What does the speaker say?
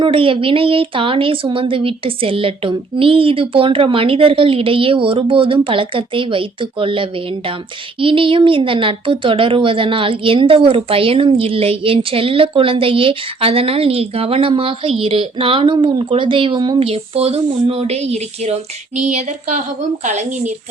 உன்னுடைய வினையை தானே சுமந்துவிட்டு செல்லட்டும். நீ இது போன்ற மனிதர்கள் இடையே ஒருபோதும் பழக்கத்தை வைத்து கொள்ள வேண்டாம். இனியும் இந்த நட்பு தொடருவதனால் எந்த ஒரு பயனும் இல்லை என் செல்ல குழந்தையே. அதனால் நீ கவனமாக இரு. நானும் உன் குலதெய்வமும் எப்போதும் உன்னோடே இருக்கிறோம். நீ எதற்காகவும் கலங்கி நிற்க.